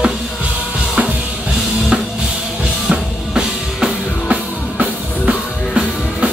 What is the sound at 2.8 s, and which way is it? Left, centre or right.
Music, centre.